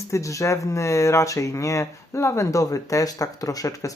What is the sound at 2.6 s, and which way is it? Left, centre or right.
Speech, left.